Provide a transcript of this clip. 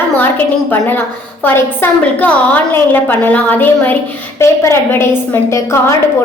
Marketing பண்ணலாம். For எக்ஸாம்பிளுக்கு ஆன்லைனில் பண்ணலாம். அதே மாதிரி paper advertisement, card.